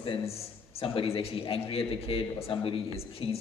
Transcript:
Instance, somebody's actually angry at the kid or somebody is pleased.